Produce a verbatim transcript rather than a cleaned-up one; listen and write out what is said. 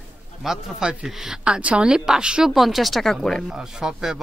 মাত্র five fifty. আচ্ছা, only পাঁচশো পঞ্চাশ টাকা করে। শপে।